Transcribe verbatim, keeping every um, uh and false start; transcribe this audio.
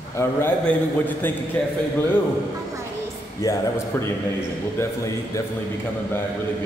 All right, baby, what'd you think of Cafe Blue? I like it. Yeah, that was pretty amazing. We'll definitely, definitely be coming back. Really good.